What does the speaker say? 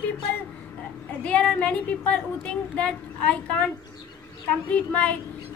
There are many people who think that I can't complete my